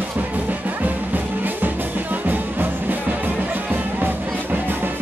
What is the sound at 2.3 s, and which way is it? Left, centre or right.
Music, right.